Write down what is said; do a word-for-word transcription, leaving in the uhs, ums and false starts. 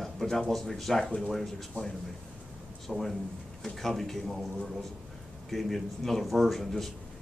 But that wasn't exactly the way it was explained to me. So when the Cubby came over, it was, gave me another version, just.